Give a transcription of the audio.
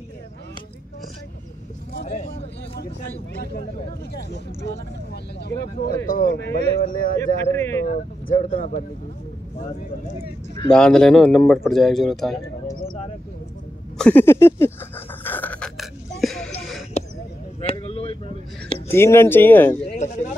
तो बल्ले बल्ले आज जा रहे हैं तो जरूरत ना पड़ने की। बांध लेना, नंबर पर जाएगी जरूरत आए। 3 रन चाहिए।